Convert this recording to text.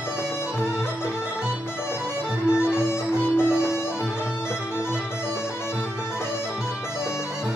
(no speech)